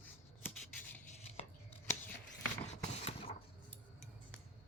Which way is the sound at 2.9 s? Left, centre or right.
Left.